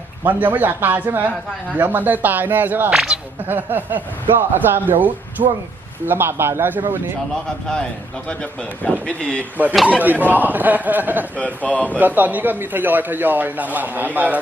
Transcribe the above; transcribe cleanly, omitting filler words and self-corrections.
มันยังไม่อยากตายใช่ไหม ใช่ฮะ เดี๋ยวมันได้ตายแน่ใช่ป่ะ ก็อาจารย์เดี๋ยวช่วงละหมาดบ่ายแล้วใช่ไหมวันนี้ ชาวล้อครับใช่ เราก็จะเปิดการพิธี เปิดพิธีกิน เปิดฟอ ก็ตอนนี้ก็มีทยอยทยอยนำอาหารมาแล้ว